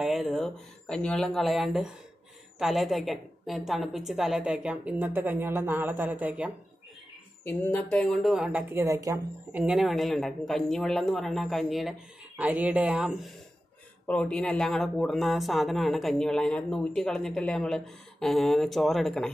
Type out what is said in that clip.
കളയരുത്. കഞ്ഞിവെള്ളം കളയാണ്ട് തലയിൽ തേക്കാൻ, തണുപ്പിച്ച് തലയിൽ തേക്കാം. ഇന്നത്തെ കഞ്ഞിവെള്ളം നാളെ തലയിൽ തേക്കാം. ഇന്നത്തെ കൊണ്ട് ഉണ്ടാക്കി തേക്കാം. എങ്ങനെ വേണമെങ്കിലും ഉണ്ടാക്കാം. കഞ്ഞിവെള്ളം എന്ന് പറയുന്നത് കഞ്ഞിയുടെ അരിയുടെ ആ പ്രോട്ടീനെല്ലാം കൂടെ കൂടുന്ന സാധനമാണ് കഞ്ഞിവെള്ളം. അതിനകത്ത് നിന്ന് ഊറ്റി കളഞ്ഞിട്ടല്ലേ നമ്മൾ ചോറെടുക്കണേ.